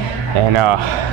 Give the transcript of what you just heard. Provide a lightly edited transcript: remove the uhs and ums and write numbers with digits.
And